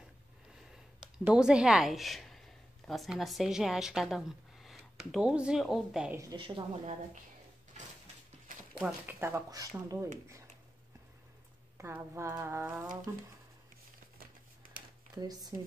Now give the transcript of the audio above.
R$ 12. Tava saindo a R$ 6 cada um. 12 ou 10? Deixa eu dar uma olhada aqui. Quanto que tava custando ele? Tava 3,50.